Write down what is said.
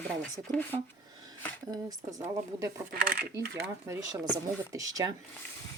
Брала свекруха, сказала, буде пропивати, і я вирішила замовити ще.